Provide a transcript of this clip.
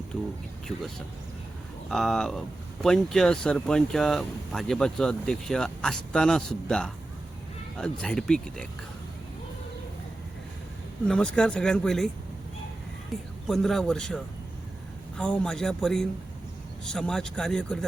तूं इच्छूक आसा. पंच सरपंच भाजपाचो अध्यक्ष आसतना सुद्दां झेडपी कित्याक? नमस्कार. सगळ्यात पयलीं 15 वर्ष हांव म्हाज्या परीन समाज कार्य करता.